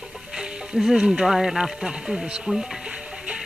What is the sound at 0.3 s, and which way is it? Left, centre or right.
Speech, centre.